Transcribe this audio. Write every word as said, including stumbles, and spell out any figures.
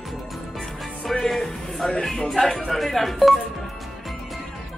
それあれ。チャイルドプレイだ。